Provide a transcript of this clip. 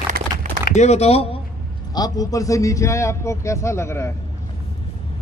ये बताओ, आप ऊपर से नीचे आए, आपको कैसा लग रहा है?